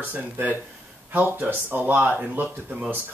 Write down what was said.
Person that helped us a lot and looked at the most